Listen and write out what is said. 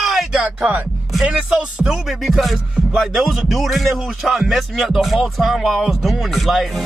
I got caught. And it's so stupid because, like, there was a dude in there who was trying to mess me up the whole time while I was doing it. Like,